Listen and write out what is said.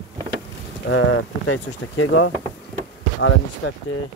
Tutaj coś takiego, ale niestety.